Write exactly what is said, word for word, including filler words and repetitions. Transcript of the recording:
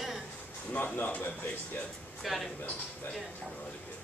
Yeah. Not not web based yet. Got it. That, that Yeah.